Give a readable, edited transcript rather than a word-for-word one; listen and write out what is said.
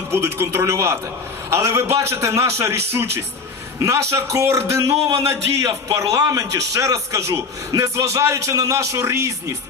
Будуть контролювати. Але ви бачите, наша рішучість, наша координована дія в парламенті, ще раз скажу, незважаючи на нашу різність.